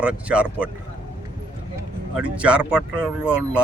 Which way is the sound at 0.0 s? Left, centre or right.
Centre.